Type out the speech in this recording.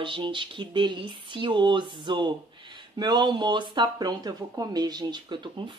Gente, que delicioso! Meu almoço tá pronto, eu vou comer, gente, porque eu tô com